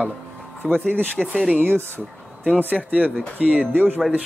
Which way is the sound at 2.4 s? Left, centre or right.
Right.